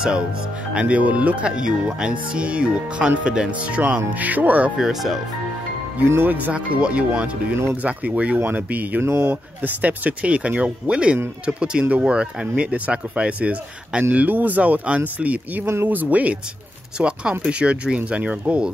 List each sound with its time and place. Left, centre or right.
0.7 s speech: right
4.7 s speech: centre
6.2 s speech: right
6.5 s speech: right
15.6 s speech: right